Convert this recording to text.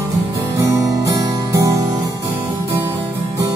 (no speech)